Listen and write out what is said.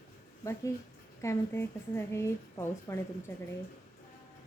बाकी काय म्हणते, कसं आहे पाऊस पाणी तुमच्याकडे?